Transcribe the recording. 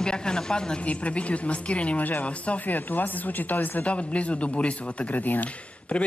Бяха нападнати и пребити от маскирани мъже в София. Това се случи този следобед близо до Борисовата градина.